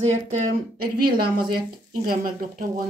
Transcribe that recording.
Azért egy villám azért igen megdobta volna.